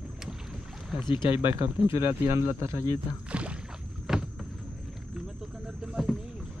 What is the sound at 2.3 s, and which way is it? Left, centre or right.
Speech, right.